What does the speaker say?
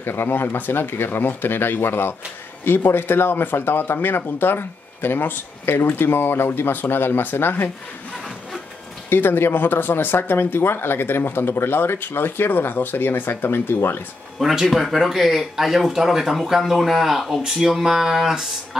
Querramos almacenar, que querramos tener ahí guardado. Y por este lado me faltaba también apuntar, tenemos la última zona de almacenaje. Y tendríamos otra zona exactamente igual a la que tenemos tanto por el lado derecho como el lado izquierdo, las dos serían exactamente iguales. Bueno chicos, espero que haya gustado lo que están buscando, una opción más